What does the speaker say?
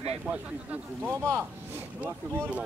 Mai faci Toma!